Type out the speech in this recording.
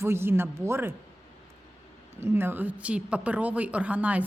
Свої набори, ці паперовий органайзер.